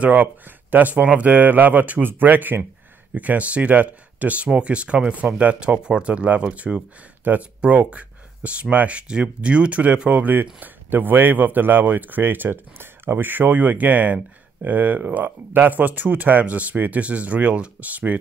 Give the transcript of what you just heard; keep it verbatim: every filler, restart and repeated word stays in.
Up. That's one of the lava tubes breaking. You can see that the smoke is coming from that top part of the lava tube that broke, smashed due, due to the probably the wave of the lava it created. I will show you again. Uh, that was two times the speed. This is real speed.